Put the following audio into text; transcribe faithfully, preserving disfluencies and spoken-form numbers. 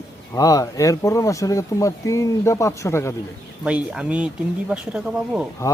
হ্যাঁ, এরপরের মাসে হলে তোমার তিনটা পাঁচশো টাকা দিবে। ভাই, আমি তিনটি পাঁচশো টাকা পাবো? হ্যাঁ।